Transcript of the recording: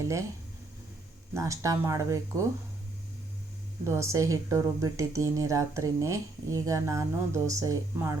ನಾಷ್ಟ ಮಾಡಬೇಕು. ದೋಸೆ ಹಿಟ್ಟು ರುಬ್ಬಿಟ್ಟಿದ್ದೀನಿ ರಾತ್ರಿಯೇ. ಈಗ ನಾನು ದೋಸೆ.